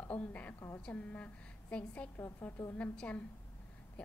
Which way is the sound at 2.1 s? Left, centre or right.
Left.